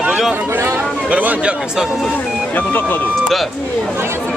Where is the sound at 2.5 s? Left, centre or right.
Left.